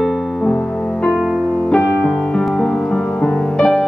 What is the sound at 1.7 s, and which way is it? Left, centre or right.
Music, centre.